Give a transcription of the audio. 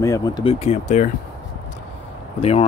I went to boot camp there for the Army.